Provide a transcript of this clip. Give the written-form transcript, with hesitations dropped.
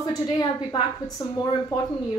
For today, I'll be back with some more important news.